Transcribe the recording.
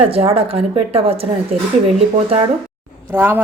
జాడ కనిపెట్టవచ్చునని తెలిపి వెళ్ళిపోతాడు. రామ.